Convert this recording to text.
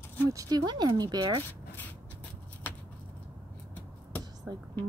What you doing, Emmy Bear? She's like,